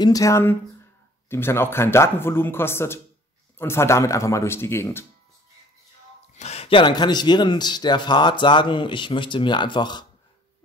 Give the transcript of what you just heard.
Internen, die mich dann auch kein Datenvolumen kostet, und fahre damit einfach mal durch die Gegend. Ja, dann kann ich während der Fahrt sagen, ich möchte mir einfach